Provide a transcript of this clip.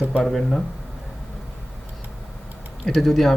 পারবেন না। এটা যদি।